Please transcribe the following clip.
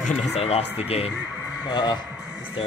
Goodness, I lost the game. It's terrible.